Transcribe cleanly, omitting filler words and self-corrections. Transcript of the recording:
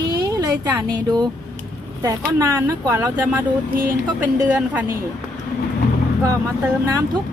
เลยจ้ะนี่ดู แต่ก็นานนะกว่าเราจะมาดูทีก็เป็นเดือนค่ะนี่ ก็มาเติมน้ำทุก